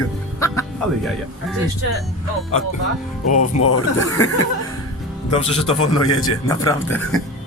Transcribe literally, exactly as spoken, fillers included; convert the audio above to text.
Ale jaja. A to jeszcze, o, połowa. O, w mordę. Dobrze, że to wolno jedzie, naprawdę.